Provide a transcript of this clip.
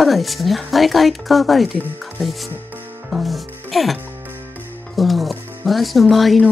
方ですよね。あれから書かれてる方です。この、私の周りの。